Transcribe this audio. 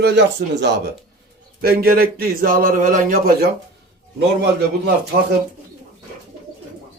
Uçuracaksınız abi. Ben gerekli hizaları falan yapacağım. Normalde bunlar takım.